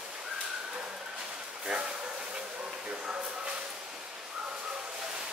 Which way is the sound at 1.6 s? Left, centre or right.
Right.